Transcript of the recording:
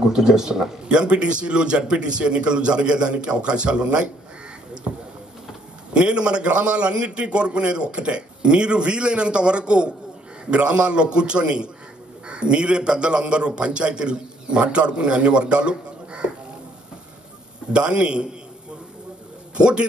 గుర్తు చేస్తున్నా. ఎంపీటీసీలు, జడ్పీటీసీ ఎన్నికలు జరిగేదానికి అవకాశాలు ఉన్నాయి. నేను మన గ్రామాలన్నింటినీ కోరుకునేది ఒక్కటే, మీరు వీలైనంత వరకు గ్రామాల్లో కూర్చొని మీరే పెద్దలందరూ పంచాయతీలు మాట్లాడుకునే అన్ని వర్గాలు దాన్ని పోటీ.